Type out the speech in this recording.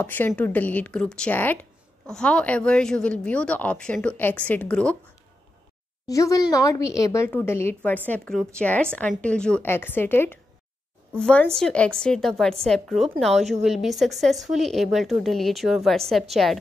Option to delete group chat. However, you will view the option to exit group. You will not be able to delete WhatsApp group chats until you exit it. Once you exit the WhatsApp group, now you will be successfully able to delete your WhatsApp chat.